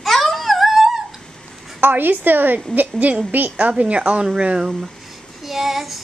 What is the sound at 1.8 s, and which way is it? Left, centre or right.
Speech, right.